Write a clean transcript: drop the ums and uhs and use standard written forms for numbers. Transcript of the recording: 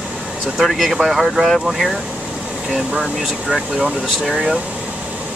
It's a 30 gigabyte hard drive on here. You can burn music directly onto the stereo.